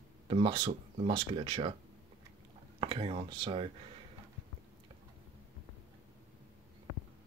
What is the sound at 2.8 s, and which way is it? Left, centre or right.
Speech, centre.